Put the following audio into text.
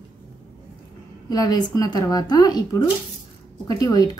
ఇలా వేసుకున్న తర్వాత ఇప్పుడు ఒకటి వైట్.